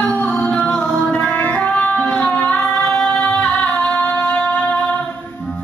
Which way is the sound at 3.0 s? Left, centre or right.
Centre.